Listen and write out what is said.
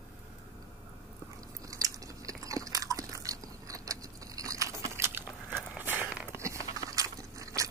(no speech)